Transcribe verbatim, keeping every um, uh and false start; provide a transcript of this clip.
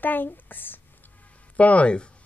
Thanks. Five.